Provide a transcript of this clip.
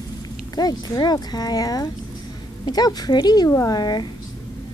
Good girl, Kaya. Look how pretty you are.